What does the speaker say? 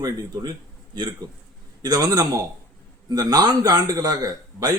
Winding தொழில் இருக்கும். இதை வந்து நம்ம இந்த 4 ஆண்டுகளாக பை.